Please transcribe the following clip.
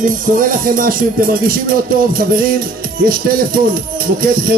אם קורה לכם משהו, אם אתם מרגישים לא טוב, חברים, יש טלפון, מוקד חירום.